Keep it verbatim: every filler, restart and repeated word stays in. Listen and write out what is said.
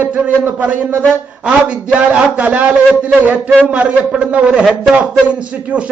എന്ന് പറയുന്നത് ആ വിദ്യാ ആ കലാലയത്തിലെ ഏറ്റവും അറിയപ്പെടുന്ന ഒരു head of the institution.